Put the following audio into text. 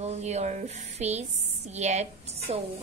Your face yet. So.